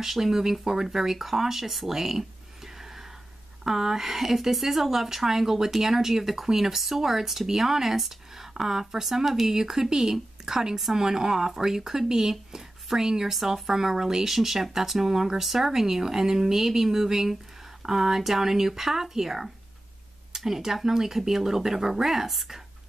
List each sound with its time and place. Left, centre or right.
0.0 s speech: centre
1.9 s a sound: centre
3.6 s speech: centre